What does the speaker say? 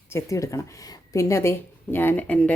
ചെത്തിയെടുക്കണം. പിന്നെ അതേ ഞാൻ എന്റെ